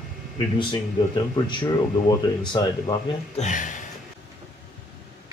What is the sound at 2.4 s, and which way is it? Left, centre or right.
Speech, centre.